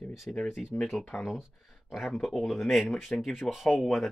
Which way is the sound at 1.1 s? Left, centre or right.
Left.